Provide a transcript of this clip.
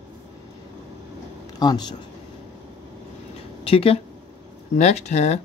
Answer. ठीक है, next है।